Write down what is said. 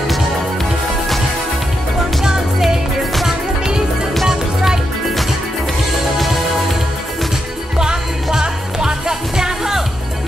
One's gonna save you from the beast about to strike. Walk, walk, walk up and down, ho.